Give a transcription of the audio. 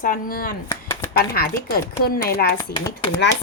ซ่อนเงื่อน ปัญหาที่เกิดขึ้นในราศีมิถุนรา